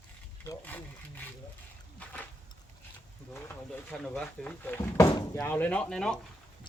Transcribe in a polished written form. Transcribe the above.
เดี๋ยวเอาเดี๋ยวชันเอาวะ ยาวเลยเนาะแน่เนาะ